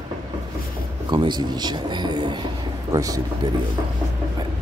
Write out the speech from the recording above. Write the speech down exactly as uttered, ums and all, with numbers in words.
Come si dice, eh, questo è il periodo. Eh.